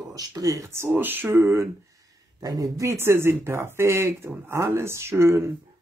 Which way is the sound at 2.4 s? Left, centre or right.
Right.